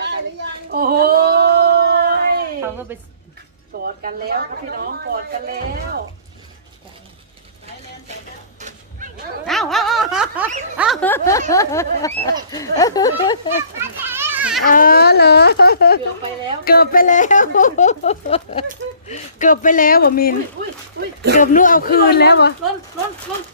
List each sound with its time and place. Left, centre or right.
0.7 s a sound: right
2.9 s a woman's voice: centre
3.8 s speech: right
9.5 s speech: centre
10.8 s a sound: centre
13.8 s children playing: centre
14.7 s speech: left
21.3 s speech: left